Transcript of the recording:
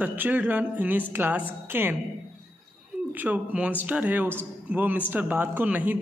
The children in his class can. जो monster है वो मिस्टर बाथ को नहीं।